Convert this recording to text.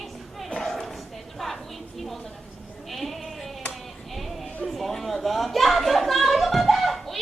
Böyle işte. Dur ben uyutayım onları. Sonra da Ya dur, daha uyumadı.